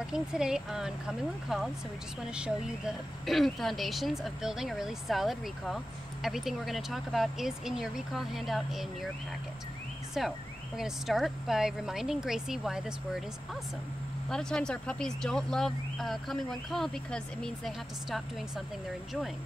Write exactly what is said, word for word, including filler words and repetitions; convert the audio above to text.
Working today on coming when called, so we just want to show you the foundations of building a really solid recall. Everything we're going to talk about is in your recall handout in your packet. So we're going to start by reminding Gracie why this word is awesome. A lot of times our puppies don't love uh, coming when called because it means they have to stop doing something they're enjoying.